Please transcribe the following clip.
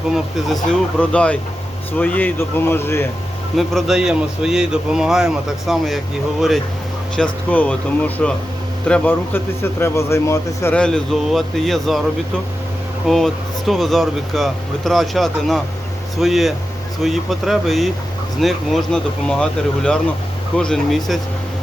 Допомогти ЗСУ, продай своє і допоможи. Ми продаємо своє і допомагаємо так само, як і говорять, частково, тому що треба рухатися, треба займатися, реалізовувати, є заробіток. От, з того заробітка витрачати на свої потреби, і з них можна допомагати регулярно кожен місяць.